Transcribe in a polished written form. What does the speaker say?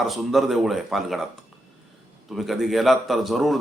सुंदर देऊळ आहे पालगडात. तुम्ही कधी गेलात तर जरूर.